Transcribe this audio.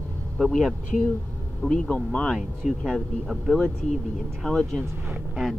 But we have two legal minds who have the ability, the intelligence, and